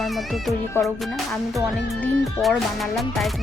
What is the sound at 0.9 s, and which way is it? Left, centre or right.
Music, centre.